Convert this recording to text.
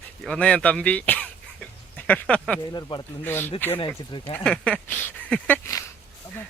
இவன் தான் என் தம்பி. ஜெயிலர் படத்துலேருந்து வந்து தேன் அடிச்சிட்டு இருக்கேன்.